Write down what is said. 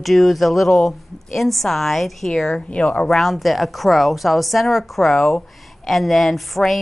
Do the little inside here, you know, around a crow. So I'll center a crow and then frame.